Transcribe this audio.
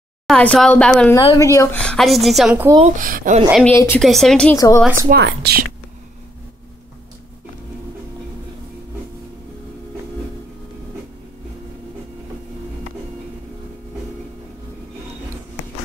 Guys, so I'm back with another video. I just did something cool on NBA 2K17, so let's watch.